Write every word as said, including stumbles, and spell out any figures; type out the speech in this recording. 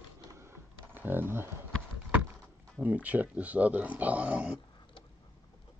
Okay, let me check this other pile.